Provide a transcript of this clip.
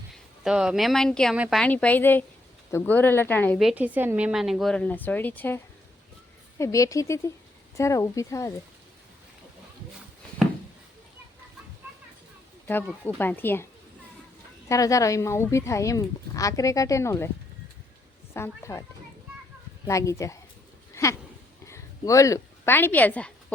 તો મહેમાન કે અમે પાણી પાઈ દઈ, તો ગોરલ અટાણે બેઠી છે ને મહેમાને ગોરલને સોડી છે. એ બેઠી હતી, જરા ઊભી થવા દે. ધબ ઊભા થયા. ચારો ચારો એમાં ઊભી થાય એમ આકરે કાંટે ન લે, શાંત થવા દે, લાગી જાય. હા ગોલું, પાણી પીયા જા.